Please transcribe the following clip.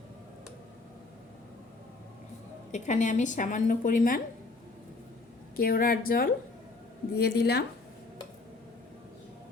এখানে আমি সামান্য পরিমাণ কেওড়ার জল দিয়ে দিলাম।